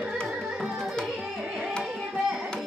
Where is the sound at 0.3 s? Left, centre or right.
Centre.